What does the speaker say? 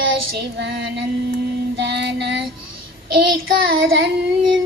Shivanandana Ekadanta.